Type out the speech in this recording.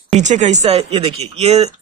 पीछे का हिस्सा है, ये देखिए, ये।